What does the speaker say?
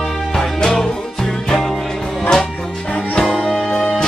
I know together we'll all come back home.